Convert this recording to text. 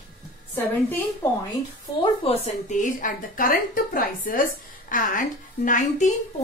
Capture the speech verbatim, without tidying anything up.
seventeen point four percentage at the current prices and nineteen.